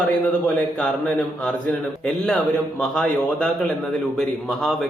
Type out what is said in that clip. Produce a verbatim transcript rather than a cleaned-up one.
പറയുന്നത് പോലെ കർണനും അർജുനനും എല്ലാവരും മഹായോദ്ധാക്കൾ എന്നതിലുപരി മഹാ.